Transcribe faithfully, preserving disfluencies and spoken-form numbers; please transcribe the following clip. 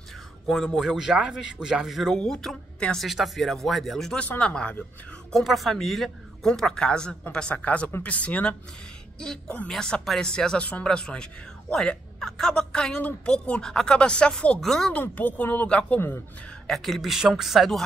Quando morreu o Jarvis, o Jarvis virou Ultron, tem a Sexta-feira, a voz dela. Os dois são da Marvel. Compra a família, compra a casa, compra essa casa com piscina e começa a aparecer as assombrações. Olha, acaba caindo um pouco, acaba se afogando um pouco no lugar comum. É aquele bichão que sai do